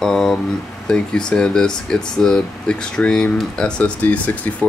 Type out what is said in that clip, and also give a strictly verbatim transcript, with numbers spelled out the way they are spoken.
Um, thank you, SanDisk. It's the Extreme S S D sixty-four.